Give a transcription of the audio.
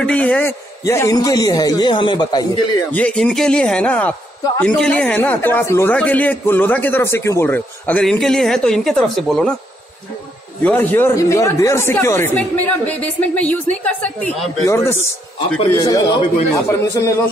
है या इनके लिए है, ये हमें बताइए। ये इनके लिए है ना, आप इनके लिए है ना, तो आप लोधा के लिए, लोधा की तरफ से क्यों बोल रहे हो? अगर इनके लिए है तो इनके तरफ से बोलो ना। You are here, you are their security. मेरा बेसमेंट में यूज नहीं कर सकती। You are the आप परमिशन ले लो।